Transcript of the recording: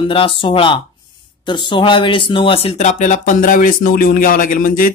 15, 16. तर 16 वेळेस 9 असेल तर आपल्याला 15 वेळेस 9 लिहून घ्यावं लागेल. म्हणजे.